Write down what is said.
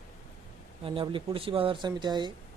आणि आपली पुढची बाजार समिती आहे.